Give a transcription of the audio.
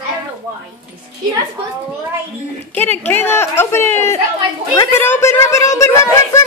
I don't know why. He's not supposed to be. Get it, Kayla. Open it. Rip it open, rip it open, rip, rip, rip.